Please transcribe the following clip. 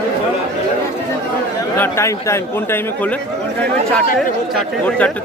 না, টাইম কোন টাইমে খোলে? 4টে। ভোর 4টে।